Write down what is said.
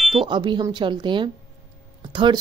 तो अभी हम चलते हैं थर्ड।